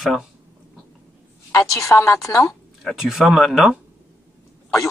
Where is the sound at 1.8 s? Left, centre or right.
Left.